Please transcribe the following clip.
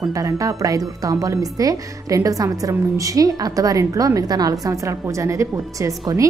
ఉంటారంట. అప్పుడు 5 తాంబూలం ఇస్తే రెండవ సంవత్సరం నుంచి అత్తవారింట్లో మిగతా 4 సంవత్సరాల పూజ అనేది పూర్తి చేసుకొని.